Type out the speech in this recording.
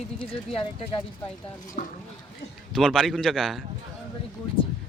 এদিকে যদি আরেকটা গাড়ি পাই তাহলে যাবো। তোমার বাড়ি কোন জায়গা? আমার বাড়ি গর্জি।